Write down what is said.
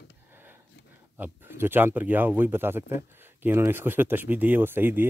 अब जो चांद पर गया हो वही बता सकता है कि इन्होंने इसको जो तशबीह दी है वो सही दी है।